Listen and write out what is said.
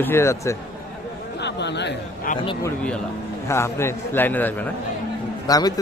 বেশি হয়ে যাচ্ছে। আপনি পড়বি। হ্যাঁ, আপনি লাইনে আসবেন। হ্যাঁ, দামই তো।